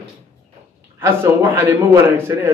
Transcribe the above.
Xasan, waxani ma wanaagsani.